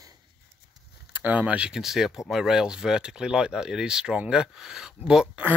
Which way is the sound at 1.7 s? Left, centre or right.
Centre.